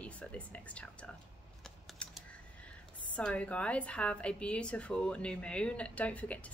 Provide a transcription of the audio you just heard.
For this next chapter. So guys, have a beautiful new moon. Don't forget to